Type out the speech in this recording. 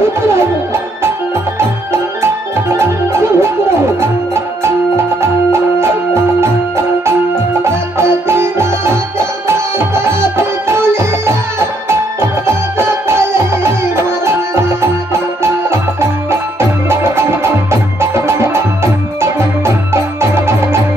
हुक्क रहो बेटा, सब हुक्क रहो।